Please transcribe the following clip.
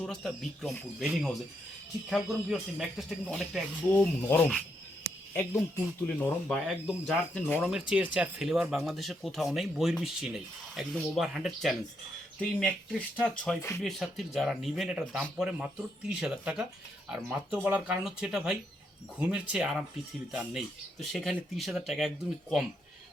চৌরাস্তা, বিক্রমপুর বেডিং হাউসে। ঠিক খেয়াল করুন ভিউয়ার্স, এই ম্যাট্রেসটা কিন্তু অনেকটা একদম নরম, একদম তুলতুলে নরম, বা একদম যার নরমের চেয়ে এর চেয়ে আর ফ্লেভার বাংলাদেশে কোথাও নেই, বহির্বিশ্বে নেই, একদম ওভার 100 চ্যালেঞ্জ। তো এই ম্যাট্রেসটা 6 ফিট by 7 fit যারা নেবেন, এটার দাম পড়ে মাত্র 30,000 টাকা। আর মাত্র বলার কারণ হচ্ছে এটা ভাই ঘুমের চেয়ে আরাম পৃথিবীতে আর নেই, তো সেখানে 30,000 টাকা একদমই কম।